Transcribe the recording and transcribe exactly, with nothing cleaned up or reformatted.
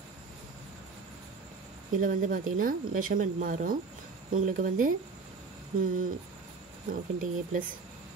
இதில் வந்து பார்த்திங்கன்னா மெஷர்மெண்ட் மாறும் உங்களுக்கு வந்து. Half into A plus.